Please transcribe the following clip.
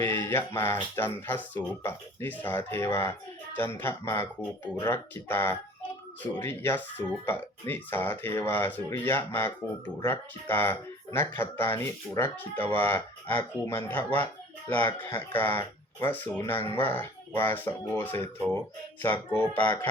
Yamā candassūpanisā devā candamāgū purakkhitā, suriyassūpanisā devā suriyamāgū purakkhitā, nakkhattāni purakkhitvā āgū mandavalāhakā, vasūnaṃ vāsavo seṭṭho sakkopāga